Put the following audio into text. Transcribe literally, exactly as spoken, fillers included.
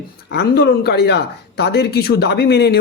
আন্দোলনকারীরা। তাদের কিছু দাবি মেনে।